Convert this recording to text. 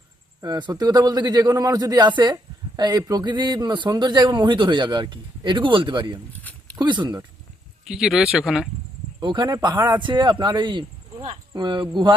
সত্যি কথা বলতে কি, যে কোনো মানুষ যদি আসে, এই প্রকৃতির সৌন্দর্য একদম মোহিত হয়ে যাবে আর কি, এটুকু বলতে পারি আমি। খুবই সুন্দর। কি কি রয়েছে ওখানে? ওখানে পাহাড় আছে, আপনার এই গুহা।